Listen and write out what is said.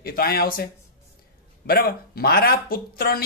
એ તો અહીંયા આવશે, બરાબર? મારા પુત્રની.